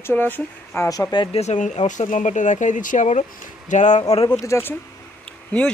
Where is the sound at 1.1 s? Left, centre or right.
Left.